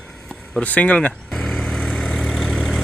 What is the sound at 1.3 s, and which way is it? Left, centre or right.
Vehicle, centre.